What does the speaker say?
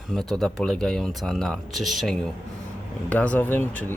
Metoda polegająca na czyszczeniu gazowym, czyli